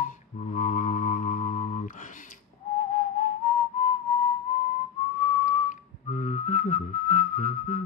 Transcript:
(no speech)